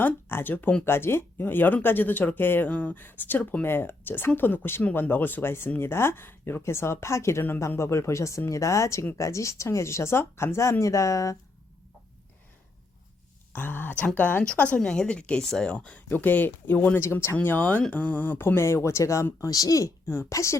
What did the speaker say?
아주 봄까지, 여름까지도 저렇게 스티로폼에 상토 넣고 심은 건 먹을 수가 있습니다. 이렇게 해서 파 기르는 방법을 보셨습니다. 지금까지 시청해 주셔서 감사합니다. 아, 잠깐 추가 설명해 드릴 게 있어요. 요거는 지금 작년 봄에 요거 제가 파씨.